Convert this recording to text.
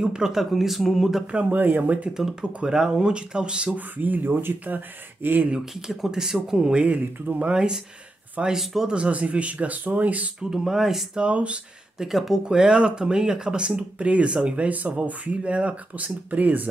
E o protagonismo muda para a mãe tentando procurar onde está o seu filho, onde está ele, o que que aconteceu com ele, tudo mais. Faz todas as investigações, tudo mais, tals. Daqui a pouco ela também acaba sendo presa, ao invés de salvar o filho, ela acabou sendo presa.